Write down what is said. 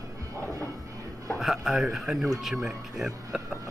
I knew what you meant, Ken.